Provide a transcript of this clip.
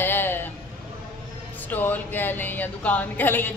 है स्टॉल कह लें या दुकान कह लें या।